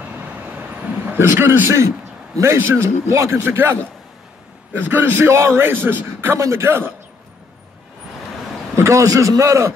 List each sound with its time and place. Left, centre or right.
0.3 s vehicle: right
1.4 s a man's voice: right
1.7 s a man's voice: right
4.7 s a man's voice: right
8.7 s a man's voice: right